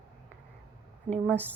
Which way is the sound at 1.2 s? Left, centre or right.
Centre.